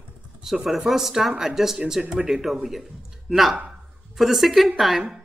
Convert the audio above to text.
So for the first time, I just inserted my data over here. Now, for the second time,